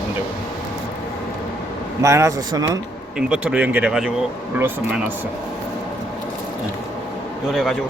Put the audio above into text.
되고, 마이너스 선은 인버터로 연결해 가지고 플러스 마이너스, 예. 요래 가지고.